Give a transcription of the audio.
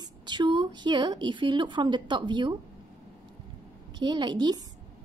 Through here, if you look from the top view, okay, like this.